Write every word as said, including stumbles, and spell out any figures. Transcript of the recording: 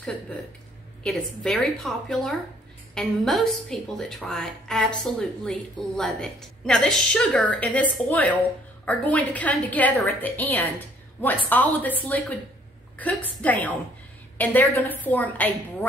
Cookbook. It is very popular, and most people that try it absolutely love it. Now this sugar and this oil are going to come together at the end once all of this liquid cooks down, and they're gonna form a